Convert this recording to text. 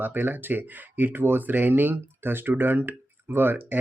આપેલા છે. It was raining, the student were.